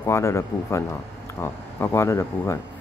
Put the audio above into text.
刮乐的部分哦，刮刮乐的部分。